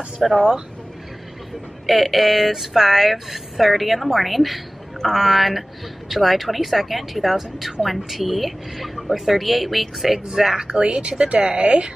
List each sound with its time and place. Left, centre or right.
0.2 s speech: centre
1.9 s a woman's voice: centre
10.7 s speech: right